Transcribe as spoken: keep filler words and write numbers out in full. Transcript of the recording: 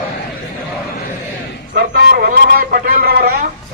ಸರ್ದಾರ್ ವಲ್ಲಭಾಯ್ ಪಟೇಲ್ ರವರ.